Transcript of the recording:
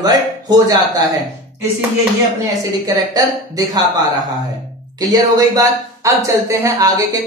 Convert हो जाता है, इसीलिए ये अपने एसिडिक कैरेक्टर दिखा पा रहा है। क्लियर हो गई बात। अब चलते हैं आगे के।